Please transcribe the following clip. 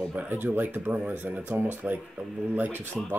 But I do like the Bruins, and it's almost like I would like to have seen